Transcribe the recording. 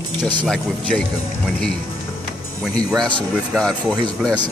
Just like with Jacob, when he wrestled with God for his blessing.